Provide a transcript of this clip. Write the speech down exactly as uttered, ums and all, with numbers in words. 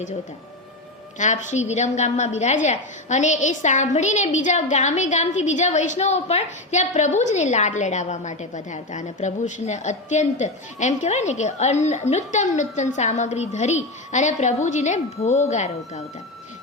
જોતા. આપ શ્રી વિરમગામમાં બિરાજ્યા અને એ સાંભળીને બીજા ગામે ગામથી બીજા વૈષ્ણવો પણ ત્યાં પ્રભુજીને લાડ લડાવવા માટે પધારતા અને પ્રભુશ્રીને અત્યંત એમ કહેવાય ને કે નૂતન નૂતન સામગ્રી ધરી અને પ્રભુજીને ભોગ આરોગાવતા.